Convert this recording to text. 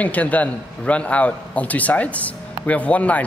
Can then run out on two sides. We have one line.